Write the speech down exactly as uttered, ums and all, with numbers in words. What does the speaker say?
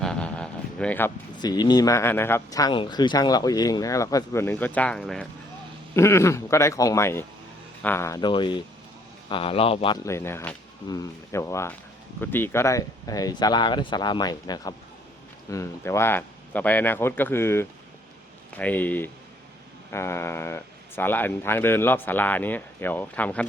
อ่าเห็นไหมครับ สีมีมานะครับ ช่างคือช่างเราเองนะเราก็ส่วนหนึ่งก็จ้างนะฮะ ก็ได้ของใหม่ อ่าโดย อ่ารอบวัดเลยนะครับ อืมเดี๋ยวว่ากุฏิก็ได้ไอ้ศาลาก็ได้ศาลาใหม่นะครับ อืมแต่ว่าต่อไปอนาคตก็คือ ไอ อ่าศาลาทางเดินรอบศาลานี้เดี๋ยวทำขั้น